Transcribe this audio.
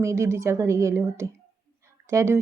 मी दीदीच्या घरी गेले होते. त्या दिवशी.